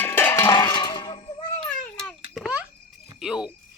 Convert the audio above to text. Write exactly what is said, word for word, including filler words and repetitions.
यो.